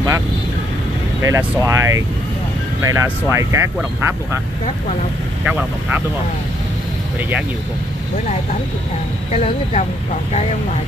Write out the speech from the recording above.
Mát. Đây là xoài. Này là xoài cát của Đồng Tháp luôn hả? Cát Hòa Lộc. Cát Hòa Lộc Đồng Tháp đúng không? À. Bên đây giá nhiều không? Bữa nay 80 ngàn, cái lớn ở trong, còn cái ở ngoài.